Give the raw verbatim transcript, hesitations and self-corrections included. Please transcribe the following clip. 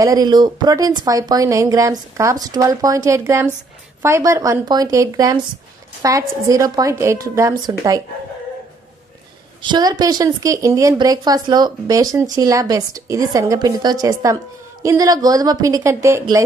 క్యాలరీలు, proteins five point nine grams, carbs twelve point eight grams, fibre one point eight grams, fats zero point eight grams ఉంటాయి. Sugar పేషెంట్స్కి Indian బ్రేక్ఫాస్ట్లో besan చీలా best. ఇది శనగపిండితో చేస్తాం. ఇందులో గోధుమ పిండి కంటే గ్లై.